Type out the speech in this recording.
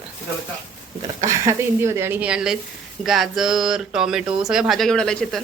गलका. गलका आता हिंदीमध्ये. आणि हे आणलंय गाजर, टोमॅटो, सगळ्या भाज्या घेऊन आलाय चेतन.